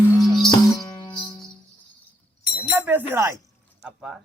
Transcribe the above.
என்ன பேசுகிறாய்? அப்பா.